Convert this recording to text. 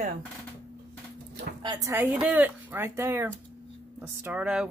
Go. That's how you do it right there. Let's start over.